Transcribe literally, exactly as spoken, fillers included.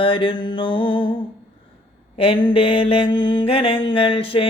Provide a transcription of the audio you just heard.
വരുന്നു. എന്റെ ലംഘനങ്ങൾ.